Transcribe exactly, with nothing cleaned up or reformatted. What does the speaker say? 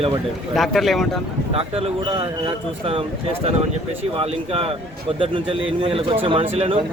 నిలబడ్డారు. డాక్టర్లు ఏమంటారు? డాక్టర్లు కూడా "ఆ, చూస్తాం, చేస్తాం అని చెప్పేసి వాళ్ళు ఇంకా పొద్దుటి నుంచి వెళ్ళి ఎనిమిది గంటలకు వచ్చిన మనుషులను.